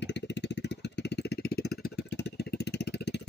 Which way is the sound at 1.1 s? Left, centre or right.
Left.